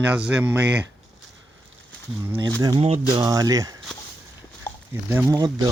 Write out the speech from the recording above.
Зими. Ідемо далі. Ідемо далі.